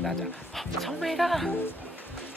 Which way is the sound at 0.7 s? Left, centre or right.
Centre.